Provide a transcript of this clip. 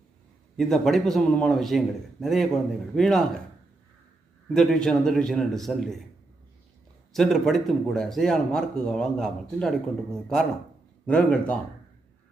இந்த படிப்பு சம்பந்தமான விஷயங்களில் நிறைய குழந்தைகள் வீணாக இந்த டியூஷன் அந்த டியூஷன் என்று சொல்லி சென்று படித்தும் கூட சரியான மார்க்கு வாங்காமல் திண்டாடி கொண்டிருப்பதற்கு காரணம் கிரகங்கள் தான்.